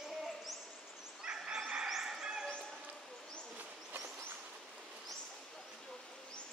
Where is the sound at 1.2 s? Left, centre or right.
Right.